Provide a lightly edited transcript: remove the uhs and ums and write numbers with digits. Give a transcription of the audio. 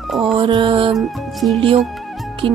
और वीडियो की।